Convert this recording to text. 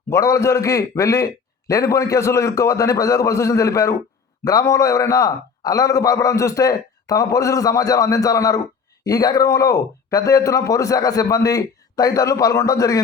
గొడవల జోలికి వెళ్లి లేనిపోని కేసుల్లో ఇరుక్కోవద్దని ప్రజలకు పలు సూచనలు తెలిపారు. గ్రామంలో ఎవరైనా అల్లర్లకు పాల్పడాలని చూస్తే తమ పోలీసులకు సమాచారం అందించాలన్నారు. ఈ కార్యక్రమంలో పెద్ద ఎత్తున పోలీసు శాఖ సిబ్బంది తదితరులు పాల్గొనడం జరిగింది.